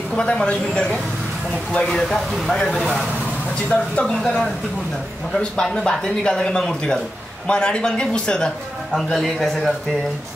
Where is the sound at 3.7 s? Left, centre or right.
Left.